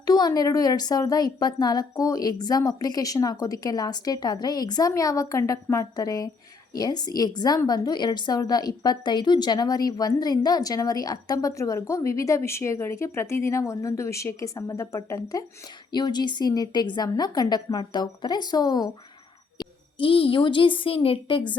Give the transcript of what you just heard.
10-12-2024 exam application ಹಾಕೋದಕ್ಕೆ last date ಆದರೆ, exam ಯಾವಾಗ ಕಂಡಕ್ಟ್ ಮಾಡ್ತಾರೆ? ಎಸ್, ಎಕ್ಸಾಮ್ ಬಂದು 2025 ಜನವರಿ 1ರಿಂದ ಜನವರಿ 19ರವರೆಗೂ ವಿವಿಧ ವಿಷಯಗಳಿಗೆ ಪ್ರತಿದಿನ ಒಂದೊಂದು ವಿಷಯಕ್ಕೆ ಸಂಬಂಧಪಟ್ಟಂತೆ UGC net ಎಕ್ಸಾಮ್ನ conduct ಮಾಡ್ತಾ ಹೋಗ್ತಾರೆ. ಸೊ ಈ UGC net exam.